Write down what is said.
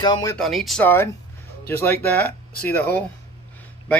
Come with on each side, just like that. See the hole? Bang.